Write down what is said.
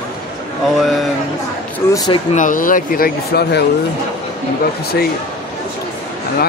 Og udsigten er rigtig, rigtig flot herude. Man godt kan se. Der er.